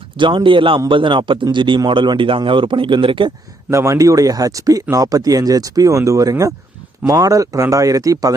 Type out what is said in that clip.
ஜாண்டியரில் 5045D model வண்டி தாங்க விற்பனைக்கு வந்திருக்கு. இந்த வண்டியுடைய HP 45 HP வந்து வருங்க. மாடல் 2018.